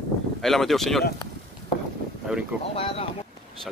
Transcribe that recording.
Ahí la metió el señor. Ahí brincó.